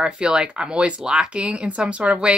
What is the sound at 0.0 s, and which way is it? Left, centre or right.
Speech, right.